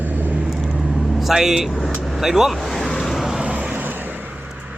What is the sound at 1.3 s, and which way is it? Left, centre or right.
Speech, centre.